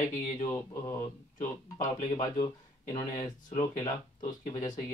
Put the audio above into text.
कि ये जो पावर प्ले के बाद जो इन्होंने स्लो खेला तो उसकी वजह से ये।